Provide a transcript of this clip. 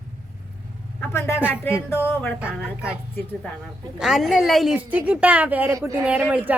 അപ്പൊ എന്താ കാട്ടുക? എന്തോ ഇവിടെ കടിച്ചിട്ട് തണർത്തി. അല്ലല്ല, ഈ ലിപ്സ്റ്റിക് ഇട്ടാ പേരക്കുട്ടി നേരം വിളിച്ച.